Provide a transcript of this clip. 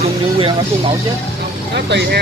Nhượng quyền là khuôn mẫu chứ. Nó tùy theo.